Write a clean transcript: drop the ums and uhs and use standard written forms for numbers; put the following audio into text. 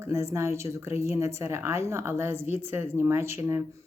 Не знаю, чи з України це реально, але звідси, з Німеччини.